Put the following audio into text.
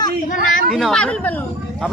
কি নাম আপনার? পারুল বেনু।